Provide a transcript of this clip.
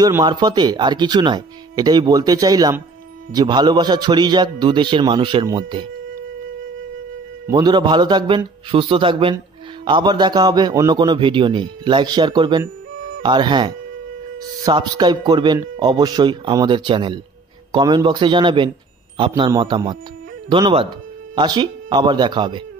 মারফতে আর কিছু নয়, এটাই বলতে চাইলাম যে ভালোবাসা ছড়িয়ে যাক দু দেশের মানুষের মধ্যে। বন্ধুরা ভালো থাকবেন, সুস্থ থাকবেন। আবার দেখা হবে অন্য কোনো ভিডিও নিয়ে। লাইক শেয়ার করবেন, আর হ্যাঁ, সাবস্ক্রাইব করবেন অবশ্যই আমাদের চ্যানেল। কমেন্ট বক্সে জানাবেন আপনার মতামত। ধন্যবাদ, আসি, আবার দেখা হবে।